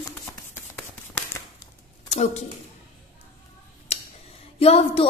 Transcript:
Okay. You have two